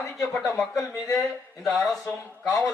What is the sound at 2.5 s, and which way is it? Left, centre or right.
Speech, left.